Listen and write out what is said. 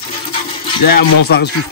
Ja, mol sag'ich.